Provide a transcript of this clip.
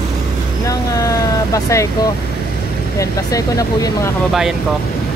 Ng Baseco. Yan, Baseco na po yun mga kababayan ko.